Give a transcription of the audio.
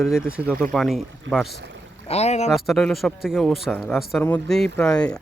যেতেছি তত পানি বাড়ছে। রাস্তাটা হলো সব থেকে ওষা, রাস্তার মধ্যেই প্রায়।